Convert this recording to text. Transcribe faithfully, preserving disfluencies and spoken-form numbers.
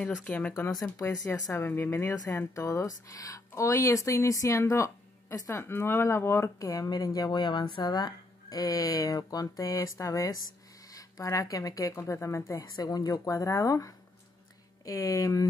Los que ya me conocen, pues ya saben, bienvenidos sean todos. Hoy estoy iniciando esta nueva labor que miren, ya voy avanzada. Eh, conté esta vez para que me quede completamente, según yo, cuadrado. Eh,